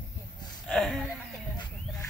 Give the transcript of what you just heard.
Vale más que 3 o.